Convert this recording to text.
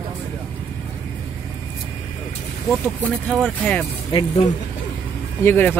কতক্ষণে খাবার খায় একদম ইয়ে করে।